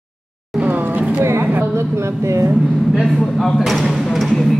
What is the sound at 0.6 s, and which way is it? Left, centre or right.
Vehicle, right.